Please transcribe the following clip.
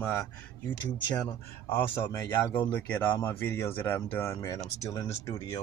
My YouTube channel. Also, man, y'all go look at all my videos that I've done, man. I'm still in the studio.